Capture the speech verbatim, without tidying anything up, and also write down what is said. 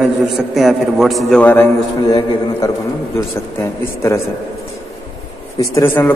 जुड़ सकते हैं, या फिर बोर्ड से जो वायर आएंगे उसमें ले जाके दोनों तार को हम लोग जुड़ सकते हैं। इस तरह से इस तरह से हम लोग।